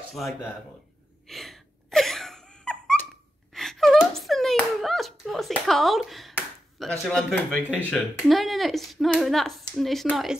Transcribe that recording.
It's like that. What's the name of that? What's it called? National Lampoon Vacation. No, it's not.